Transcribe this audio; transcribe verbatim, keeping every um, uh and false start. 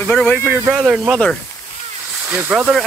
You better wait for your brother and mother. Your brother.